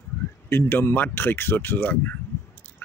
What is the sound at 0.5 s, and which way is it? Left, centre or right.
Speech, left.